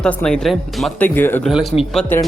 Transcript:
ಸ್ನೇಹಿತರೆ, ಮತ್ತೆ ಗೃಹಲಕ್ಷ್ಮಿ 22.